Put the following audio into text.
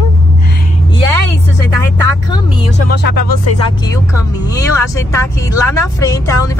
E é isso, gente. A gente tá a caminho. Deixa eu mostrar pra vocês aqui o caminho. A gente tá aqui lá na frente, a